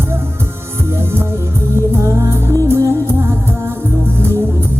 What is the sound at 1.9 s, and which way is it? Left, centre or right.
Music, right.